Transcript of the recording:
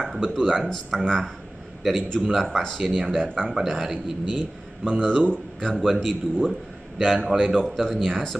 Kebetulan setengah dari jumlah pasien yang datang pada hari ini mengeluh gangguan tidur dan oleh dokternya.